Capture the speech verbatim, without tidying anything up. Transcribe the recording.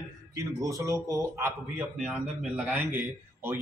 कि इन घोंसलों को आप भी अपने आंगन में लगाएंगे और।